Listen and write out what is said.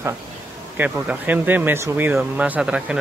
Que hay poca gente, me he subido en más atracciones.